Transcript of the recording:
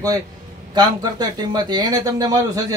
કોઈ કામ કરતા ટીમમાંથી, એણે તમને મારું સજેશન.